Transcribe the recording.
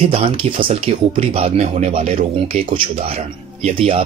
धान की फसल के ऊपरी भाग में होने वाले रोगों के कुछ उदाहरण। यदि आप